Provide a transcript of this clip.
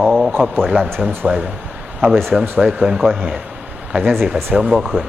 เขาเปิดร้านเสริมสวย เอาไปเสริมสวยเกินกว่าเหตุ คันจั่งซี้ก็เสริมบ่ขึ้น